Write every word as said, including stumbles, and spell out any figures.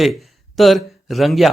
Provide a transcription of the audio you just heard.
तर रंग्या.